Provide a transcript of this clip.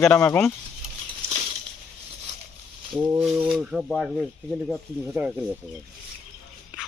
গ্রাম এখন? ওই সব বাঁশ বেচতে গেলে 300 টাকা করে বেচা যাবে।